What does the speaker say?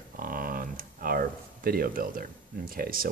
On our video builder. Okay, so